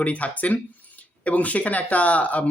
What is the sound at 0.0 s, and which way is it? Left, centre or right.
Speech, left.